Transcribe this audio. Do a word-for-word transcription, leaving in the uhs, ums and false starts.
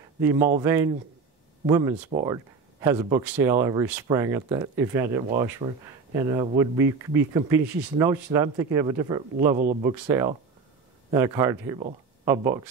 The Mulvane Women's Board has a book sale every spring at that event at Washburn, and uh, would we be competing? She said, no, she said, I'm thinking of a different level of book sale than a card table of books.